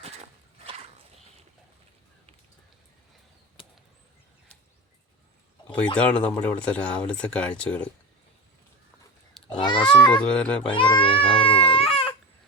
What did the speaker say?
അപ്പോൾ ഇതാണ് നമ്മുടെ ഇവിടുത്തെ രാവിലത്തെ കാഴ്ചകൾ. ആകാശം പൊതുവെ തന്നെ ഭയങ്കര മേഘാവൃതമായിരിക്കും.